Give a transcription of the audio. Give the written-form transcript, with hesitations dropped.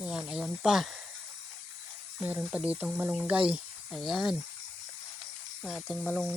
Ayan, ayan pa. Meron pa ditong malunggay. Ayan. Ating malunggay.